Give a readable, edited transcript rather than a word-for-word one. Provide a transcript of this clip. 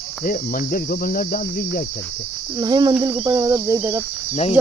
ये मंदिर के ऊपर न डाल दी जाए चल के। नहीं, मंदिर के ऊपर मतलब देख दादा। नहीं।